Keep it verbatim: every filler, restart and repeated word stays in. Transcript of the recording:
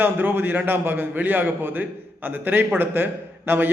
திரௌபதி இரண்டாம் பாகம் வெளியாக போகுது. அந்த திரைப்படத்தை நம்ம.